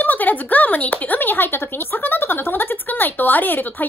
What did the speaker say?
でもとりあえずグアムに行って海に入った時に魚とかの友達作んないとアリエルと対